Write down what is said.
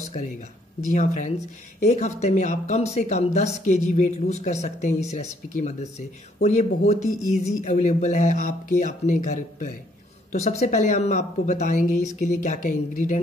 करेगा। जी हाँ फ्रेंड्स, एक हफ्ते में आप कम से कम 10 kg weight lose कर सकते हैं इस रेसिपी की मदद से, और ये बहुत ही इजी अवेलेबल है आपके अपने घर पे। तो सबसे पहले हम आपको बताएंगे इसके लिए क्या क्या इंग्रेडिएंट।